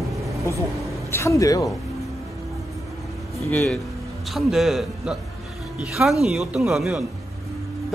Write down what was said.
그래서 차인데요. 이게 차인데 이 향이 어떤가 하면.